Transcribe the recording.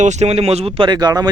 अवस्थेमध्ये मजबूत पारे गाडा.